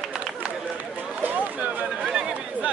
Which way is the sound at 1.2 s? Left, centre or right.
Right.